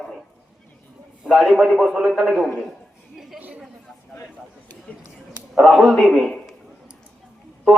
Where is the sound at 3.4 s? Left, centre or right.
Centre.